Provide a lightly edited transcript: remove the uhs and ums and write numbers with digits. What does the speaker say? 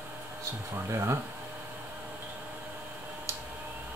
Soon find out.